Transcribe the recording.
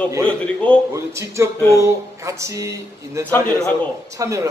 보여드리고 직접 또 같이 있는 자리에서 참여를 하고. 참여를.